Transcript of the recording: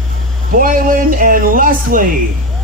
Boylan and Leslie.